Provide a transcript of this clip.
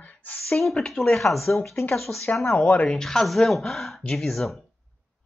Sempre que tu lê razão, tu tem que associar na hora, gente. Razão, divisão.